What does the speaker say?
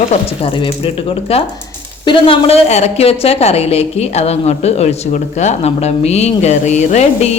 കുറച്ച് കറിവേപ്പില ഇട്ട് കൊടുക്കുക. പിന്നെ നമ്മൾ ഇറക്കി വെച്ച കറിയിലേക്ക് അതങ്ങോട്ട് ഒഴിച്ചു കൊടുക്കുക. നമ്മുടെ മീൻ കറി റെഡി.